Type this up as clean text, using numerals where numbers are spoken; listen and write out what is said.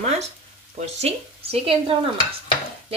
Más, pues sí, sí que entra una más.